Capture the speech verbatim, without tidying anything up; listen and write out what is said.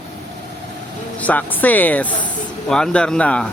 Success! Wonder na.